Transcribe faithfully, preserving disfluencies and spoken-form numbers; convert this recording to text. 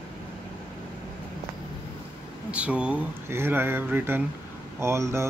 So here I have written all the